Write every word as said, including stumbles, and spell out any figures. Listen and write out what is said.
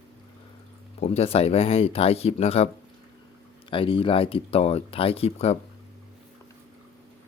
ผมจะใส่ไว้ให้ท้ายคลิปนะครับ ไอ ดี ไลน์ติดต่อท้ายคลิปครับ